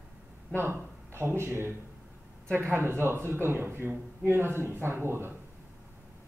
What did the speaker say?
那同学在看的时候是不是更有 feel？因为那是你上过的。